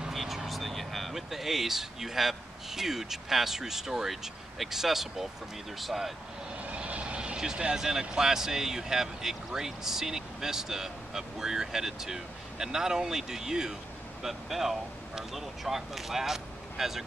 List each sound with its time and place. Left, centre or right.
0.1 s speech: centre
6.6 s vehicle: right
7.7 s speech: centre